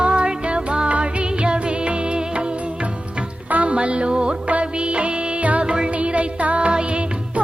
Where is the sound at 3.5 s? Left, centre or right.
Right.